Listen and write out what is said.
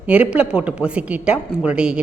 நெருப்பில் போட்டு பொசுக்கிட்டால் உங்களுடைய